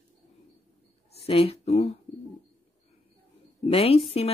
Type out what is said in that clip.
Certo? Bem em cima.